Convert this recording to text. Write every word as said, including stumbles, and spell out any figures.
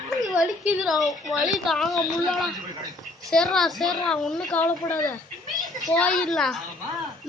வலிக்குதுடா, வலி தாங்க முடியலடா. சேர்றா சேர்றா, ஒன்றும் கவலைப்படாத, போயிடலாம்.